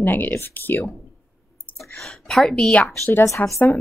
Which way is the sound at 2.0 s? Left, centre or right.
Centre.